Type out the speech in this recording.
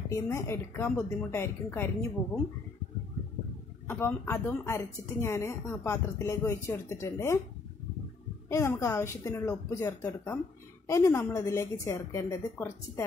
ചട്ടിയിൽ നിന്ന് എടുക്കാൻ ബുദ്ധിമുട്ടായിരിക്കും, കരിഞ്ഞു പോകും. അപ്പം അതും അരച്ചിട്ട് ഞാൻ പാത്രത്തിലേക്ക് ഒഴിച്ചു കൊടുത്തിട്ടുണ്ട്. ഇനി നമുക്ക് ആവശ്യത്തിനുള്ള ഉപ്പ് ചേർത്ത് കൊടുക്കാം. ഇനി നമ്മളിതിലേക്ക് ചേർക്കേണ്ടത് കുറച്ച്